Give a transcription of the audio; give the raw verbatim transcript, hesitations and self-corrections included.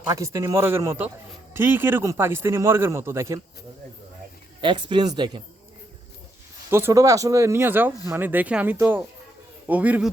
পাকিস্তানি মরগের মতো, ঠিক এরকম পাকিস্তানি মর্গের মতো দেখেন, এক্সপিরিয়েন্স দেখেন। তো ছোটো ভাই আসলে নিয়ে যাও, মানে দেখে আমি তো অভির্ভূত।